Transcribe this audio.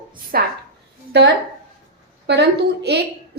60. तर परंतु एक.